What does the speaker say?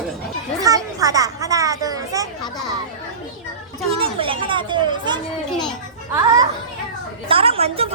산, 바다. 하나, 둘, 셋. 바다. 비냉 물냉. 하나, 둘, 셋. 비냉. 아, 나랑 완전.